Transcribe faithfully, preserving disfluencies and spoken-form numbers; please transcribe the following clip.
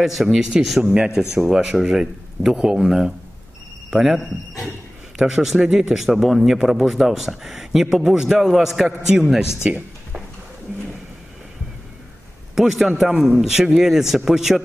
Внести сумятицу в вашу жизнь, духовную. Понятно? Так что следите, чтобы он не пробуждался, не побуждал вас к активности. Пусть он там шевелится, пусть что-то.